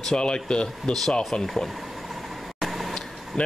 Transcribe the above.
So I like the softened one.